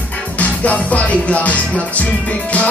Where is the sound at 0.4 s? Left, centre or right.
Left.